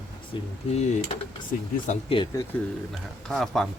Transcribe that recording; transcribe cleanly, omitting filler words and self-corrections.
สิ่งที่สังเกตก็คือนะฮะค่าความ